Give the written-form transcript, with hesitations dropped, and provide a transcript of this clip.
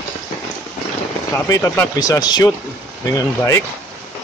Tapi tetap bisa shoot dengan baik.